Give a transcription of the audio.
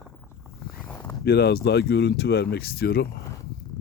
Biraz daha görüntü vermek istiyorum.